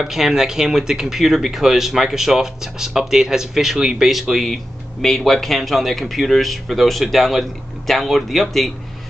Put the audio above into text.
Webcam that came with the computer, because Microsoft's update has officially basically made webcams on their computers for those who downloaded the update.